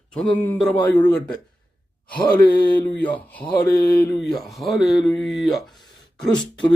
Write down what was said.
സ്വതന്ത്രമായി ഒഴുകട്ടെ. Hallelujah, hallelujah, hallelujah. ക്രിസ്തു.